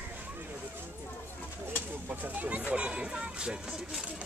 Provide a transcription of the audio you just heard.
त्यो 50को हुनुपर्छ।